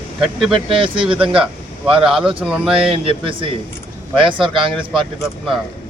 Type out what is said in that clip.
కట్టిపెట్టేసే విధంగా వారి ఆలోచనలు ఉన్నాయని చెప్పేసి వైఎస్ఆర్ కాంగ్రెస్ పార్టీ తరఫున.